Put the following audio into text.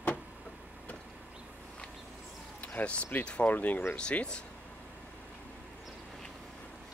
Has split folding rear seats.